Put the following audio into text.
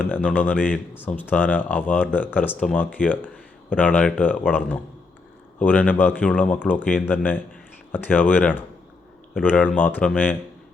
എന്നുള്ള നിലയിൽ സംസ്ഥാന അവാർഡ് കരസ്ഥമാക്കിയ ഒരാളായിട്ട് വളർന്നു. അതുപോലെ തന്നെ ബാക്കിയുള്ള മക്കളൊക്കെയും തന്നെ അധ്യാപകരാണ്. അതിലൊരാൾ മാത്രമേ.